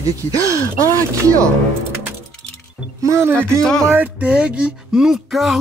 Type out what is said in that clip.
Aqui. Ah, aqui, ó. Mano, ele tem um AirTag no carro.